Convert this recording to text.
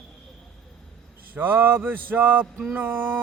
সব স্বপ্ন।